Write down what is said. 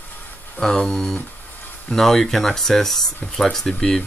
Now you can access InfluxDB